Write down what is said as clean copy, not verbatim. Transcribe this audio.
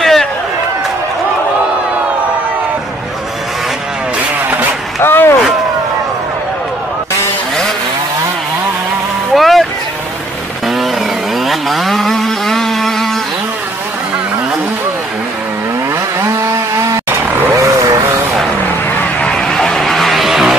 Oh! What?